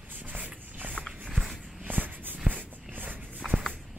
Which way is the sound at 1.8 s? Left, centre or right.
Right.